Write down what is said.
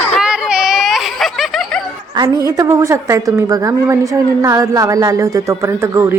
आणि इथं बघू शकताय तुम्ही, बघा, मी मनीषा वहिनींना हळद लावायला आले होते, तोपर्यंत गौरी.